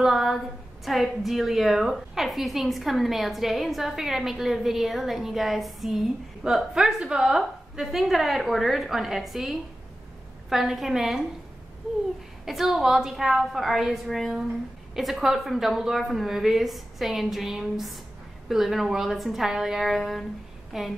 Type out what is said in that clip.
Vlog type dealio. Had a few things come in the mail today, and so I figured I'd make a little video letting you guys see. Well, first of all, the thing that I had ordered on Etsy finally came in. It's a little wall decal for Arya's room. It's a quote from Dumbledore from the movies, saying in dreams, we live in a world that's entirely our own. And